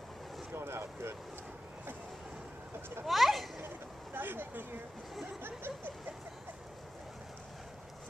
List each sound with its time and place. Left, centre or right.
0.5 s speech: right
3.1 s speech: centre
3.6 s speech: right